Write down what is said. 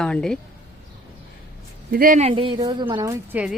అండి. ఇదేనండి ఈరోజు మనం ఇచ్చేది.